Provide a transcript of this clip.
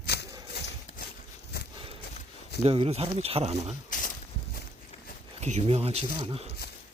근데 여기는 사람이 잘 안 와요. 그렇게 유명하지가 않아.